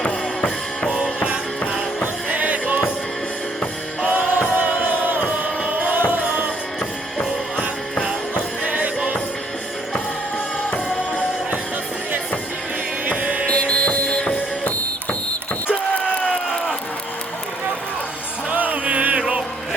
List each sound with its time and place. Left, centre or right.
2.3 s music: right
4.1 s music: right
8.6 s music: right
13.1 s music: right
13.5 s music: left
18.5 s music: right